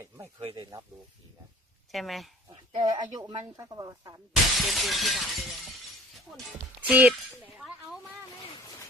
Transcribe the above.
ไม่เคยได้นับดูทีนะ ใช่ไหม แต่อายุมันเขาก็บอกว่า3 เดือน เดือนที่3 เดือน ฉีด ไปเอามาแม่